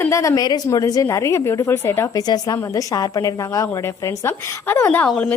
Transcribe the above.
அந்த மேரேஜ் முடிஞ்சு நிறைய beautiful set of பிக்சர்ஸ்லாம் வந்து ஷேர் பண்ணியிருந்தாங்க அவங்களுடைய ஃப்ரெண்ட்ஸ்லாம். அதை வந்து அவங்களுமே.